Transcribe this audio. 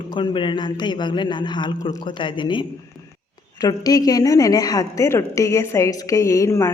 ಕುಡ್ಕೊಂಡು ಬಿಡೋಣ ಅಂತ ಇವಾಗಲೇ ನಾನು ಹಾಲು ಕುಡ್ಕೋತಾ ಇದ್ದೀನಿ. ರೊಟ್ಟಿಗೇನೋ ನೆನೆ ಹಾಕಿದೆ, ರೊಟ್ಟಿಗೆ ಸೈಡ್ಸ್ಗೆ ಏನು.